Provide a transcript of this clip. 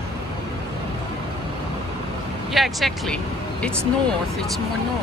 Yeah, exactly. It's north. It's more north.